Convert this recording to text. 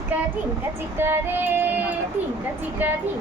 ঢিঙ্কা চিকা রে, ঢিঙ্কা চিকা।